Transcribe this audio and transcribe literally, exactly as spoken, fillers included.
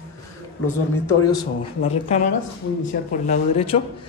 Los dormitorios o las recámaras. Voy a iniciar por el lado derecho.